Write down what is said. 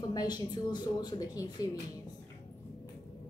Information to the source of the Cancerians.